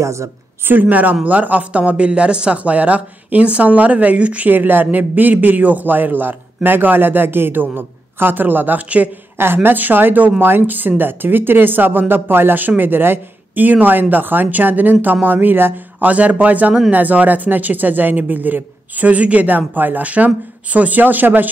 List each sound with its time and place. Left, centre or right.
0.0 s a woman's voice: right
0.7 s speech: right
9.4 s speech: right